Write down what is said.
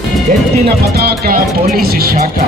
ఎత్తిన పతాక పోలీసు శాఖ.